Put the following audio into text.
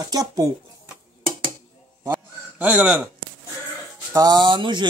Daqui a pouco. Aí, galera. Tá no jeito.